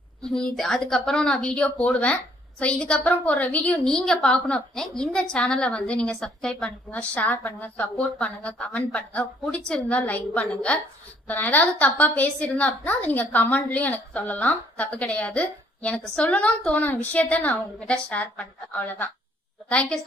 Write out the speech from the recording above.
இது அதுக்கப்புறம் நான் வீடியோ போடுவேன். ஸோ இதுக்கப்புறம் போடுற வீடியோ நீங்க பார்க்கணும் அப்படின்னா இந்த சேனலை வந்து நீங்க சப்ஸ்கிரைப் பண்ணுங்க, ஷேர் பண்ணுங்க, சப்போர்ட் பண்ணுங்க, கமெண்ட் பண்ணுங்க. பிடிச்சிருந்தா லைக் பண்ணுங்க. நான் ஏதாவது தப்பா பேசியிருந்தேன் அப்படின்னா அதை நீங்க கமெண்ட்லயும் எனக்கு சொல்லலாம், தப்பு கிடையாது. எனக்கு சொல்லணும்னு தோண விஷயத்த நான் உங்ககிட்ட ஷேர் பண்றேன், அவ்வளவுதான். Thank you.